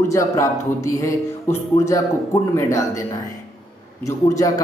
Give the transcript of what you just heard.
ऊर्जा प्राप्त होती है, उस ऊर्जा को कुंड में डाल देना है। जो ऊर्जा का।